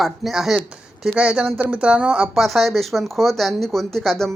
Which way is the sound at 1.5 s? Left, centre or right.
Right.